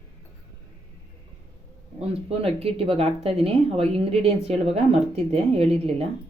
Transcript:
ಒಂದು ಸ್ಪೂನ್ ಅಕ್ಕಿ ಹಿಟ್ಟು ಇವಾಗ ಹಾಕ್ತಾಯಿದ್ದೀನಿ. ಅವಾಗ ಇಂಗ್ರೀಡಿಯೆಂಟ್ಸ್ ಹೇಳುವಾಗ ಮರ್ತಿದ್ದೆ, ಹೇಳಿರಲಿಲ್ಲ.